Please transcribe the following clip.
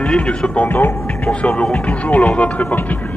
Lignes, cependant, conserveront toujours leurs attraits particuliers.